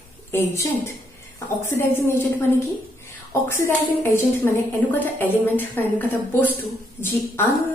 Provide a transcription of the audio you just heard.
Agent. Oxidizing agent মানে কি? Oxidising agent মানে এনেকুৱা এটা এলিমেণ্ট বা এনেকুৱা এটা বস্তু যি আন